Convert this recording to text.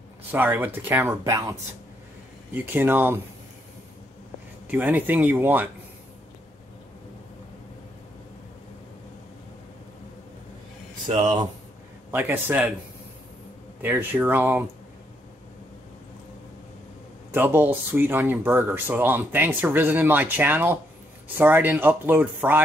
Sorry with the camera bounce. You can do anything you want. So, like I said, there's your double sweet onion burger. So thanks for visiting my channel. Sorry I didn't upload Friday.